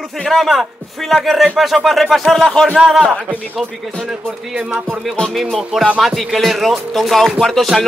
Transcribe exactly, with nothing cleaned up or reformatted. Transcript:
Crucigrama, fila que repaso para repasar la jornada. Tranqui, mi compi, que eso no es por ti, es más por mí mismo, por Amati, que le ro tonga un cuarto.